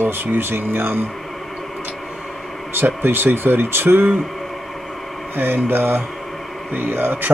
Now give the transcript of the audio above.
Using SatPC32 and the